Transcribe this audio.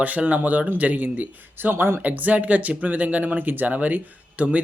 వర్షాలు నమోదవడం జరిగింది. సో మనం ఎగ్జాక్ట్గా చెప్పిన విధంగానే మనకి జనవరి 9.